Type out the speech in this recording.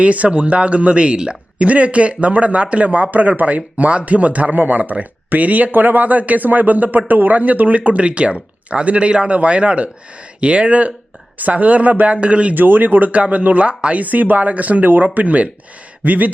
ആവേശമുണ്ടാകുന്നതേയില്ല. ഇതിനെയൊക്കെ നമ്മുടെ നാട്ടിലെ മാപ്രകൾ പറയും മാധ്യമധർമ്മമാണത്രേ. പെരിയ കൊലപാതക കേസുമായി ബന്ധപ്പെട്ട് ഉറഞ്ഞു തുള്ളിക്കൊണ്ടിരിക്കുകയാണ്. അതിനിടയിലാണ് വയനാട് 7 സഹകരണ ബാങ്കുകളിൽ ജോലി കൊടുക്കാമെന്നുള്ള IC ബാലകൃഷ്ണന്റെ ഉറപ്പിന്മേൽ വിവിധ